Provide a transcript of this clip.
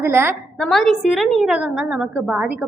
அதில் இந்த மாதிரி சிறுநீரகங்கள் நமக்கு.